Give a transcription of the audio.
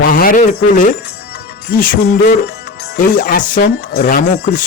পাহাড়ের কোলে কি সুন্দর এই আশ্রম, রামকৃষ্ণ।